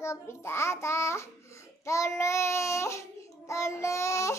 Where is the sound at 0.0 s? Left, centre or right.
Left.